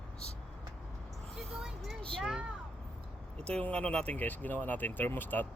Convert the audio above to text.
She's going very down. Ito yung ano natin guys, ginawa natin thermostat.